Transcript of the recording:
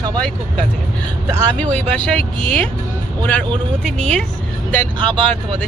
সবাই খুব কাছে। তো আমি ওই বাসায় গিয়ে ওনার অনুমতি নিয়ে দেন আবার তোমাদের।